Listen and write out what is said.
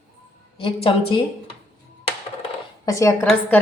1 ચમચી. પછી આ ક્રશ.